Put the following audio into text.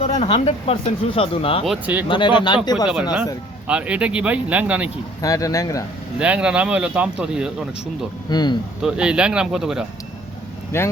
ধরেন 100% সুস্বাদু না, হচ্ছে একটু মানে এটা টক টক হইতে পারে না? 90% আছে আর কি। আর এটা কি ভাই, ল্যাংড়া নাকি? হ্যাঁ, এটা ন্যাংরা। ল্যাংড়া নামে হলো তো আম তো দিয়ে অনেক সুন্দর। তো এই ল্যাংড়া আম কত করে?